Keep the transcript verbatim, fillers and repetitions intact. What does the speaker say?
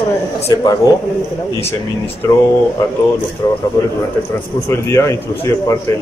Se pagó y se ministró a todos los trabajadores durante el transcurso del día, inclusive parte del